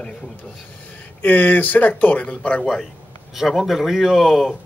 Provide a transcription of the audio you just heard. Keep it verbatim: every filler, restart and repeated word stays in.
Frutos. Eh, ser actor en el Paraguay. Ramón del Río.